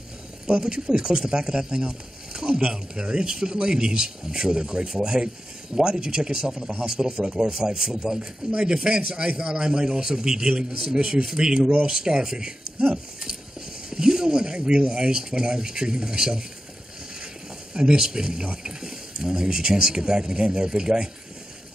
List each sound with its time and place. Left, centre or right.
0.5 s speech: right
12.9 s a sound: right
14.8 s speech: right
17.7 s speech: right